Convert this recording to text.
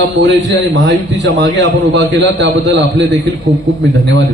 मोरेजी आणि महायुतीच्या मागे आपण उभा केला, त्याबद्दल आपले देखील खूप खूप मी धन्यवाद.